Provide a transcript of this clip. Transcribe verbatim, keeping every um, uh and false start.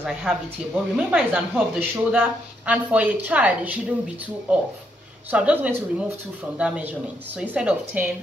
I have it here, but remember it's an off the shoulder, and for a child it shouldn't be too off. So I'm just going to remove two from that measurement. So instead of ten,